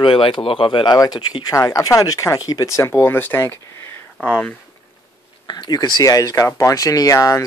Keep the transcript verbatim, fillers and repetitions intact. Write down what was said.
Really like the look of it. I like to keep trying. I'm trying to just kind of keep it simple in this tank. Um, you can see I just got a bunch of neons.